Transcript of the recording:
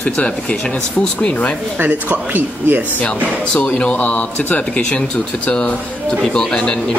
Twitter application. It's full screen, right? And it's called Peep, yes. Yeah. So, Twitter application to Twitter to people, and then,